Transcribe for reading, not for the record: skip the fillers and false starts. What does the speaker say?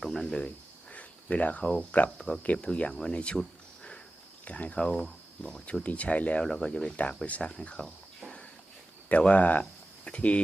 ตรงนั้นเลย เวลาเขากลับเขาเก็บทุกอย่างไว้ในชุด ก็ให้เขาบอกชุดนี้ใช้แล้วเราก็จะไปตากไปซักให้เขา แต่ว่าที่